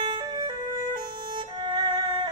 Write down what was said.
(no speech)